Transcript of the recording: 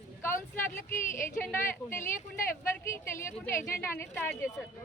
కౌన్సిలర్లకి agenda తెలియకుండా, ఎవ్వరికి తెలియకుండా ఎజెండా అనేది తయారు చేశారు.